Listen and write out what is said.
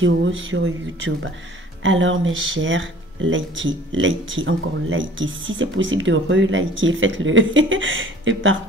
Sur YouTube. Alors mes chers, likez, likez, encore likez. Si c'est possible de re-liker, faites-le. Et partagez.